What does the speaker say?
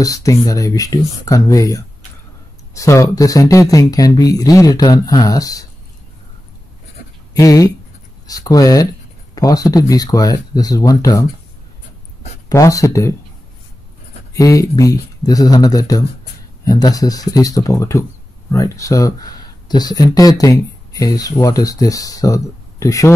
Thing that I wish to convey here. So this entire thing can be rewritten as a squared positive b squared, this is one term, positive ab, this is another term, and this is raised to the power 2, right? So this entire thing is what is this. So to show